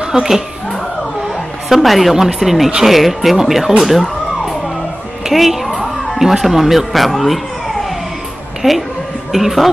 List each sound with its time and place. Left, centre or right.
0.0 s speech: centre
1.8 s speech: centre
5.3 s speech: centre
8.6 s speech: centre